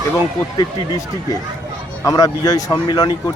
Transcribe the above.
এবং প্রত্যেকটি ডিস্ট্রিক্টে আমরা বিজয় সম্মিলনী করছি।